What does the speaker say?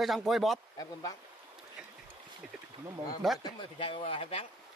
Sang quay bóp. Em con bác. Nó một đất. Chấm thịt heo trắng.